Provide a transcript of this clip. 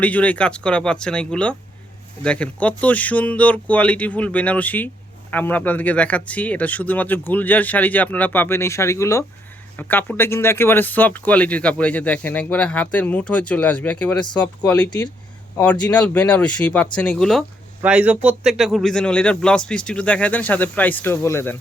জুড়ে কাজ করা পাচ্ছেন এগুলো। দেখেন কত সুন্দর কোয়ালিটিফুল বেনারসি আমরা আপনাদেরকে দেখাচ্ছি। এটা শুধুমাত্র গুলজার শাড়ি যে আপনারা পাবেন এই শাড়িগুলো। আর কাপড়টা কিন্তু একেবারে সফট কোয়ালিটির কাপড়। এই যে দেখেন একবারে হাতের মুঠোয় চলে আসবে, একেবারে সফট কোয়ালিটির অরিজিনাল বেনারসি পাচ্ছেন এগুলো। প্রাইসও প্রত্যেকটা খুব রিজনেবল। এটার ব্লাউজ পিসটি একটু দেখায় দেন, সাথে প্রাইসটাও বলে দেন।